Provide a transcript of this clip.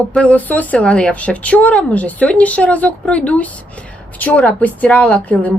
Пилососила я вже вчора, може, сьогодні ще разок пройдусь. Вчора постирала килим.